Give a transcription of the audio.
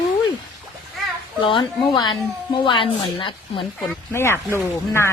ย ร้อนเมื่อวานเหมือนฝน ไม่อยากดูนาน